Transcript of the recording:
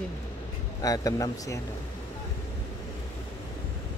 À, tầm 5 cm rồi.